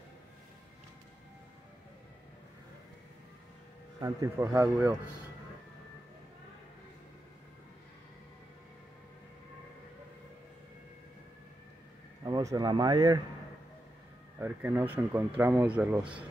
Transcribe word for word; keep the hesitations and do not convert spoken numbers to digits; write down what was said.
Hunting for Hot Wheels. Vamos en la Meijer a ver qué nos encontramos de los.